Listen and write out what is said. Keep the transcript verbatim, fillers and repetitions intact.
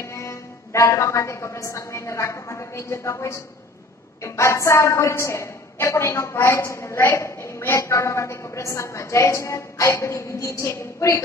એને દાટવા માટે કબ્રસ્તાનમાં એને રાખવા માટે લઈ જતા હોય છે. એ બાદશાહ અકબર છે એ પણ એનો ભાઈ છે એને લઈ એની મયત કાઢવા માટે કબ્રસ્તાનમાં જાય છે. આ બધી વિધિ છે એની પૂરી.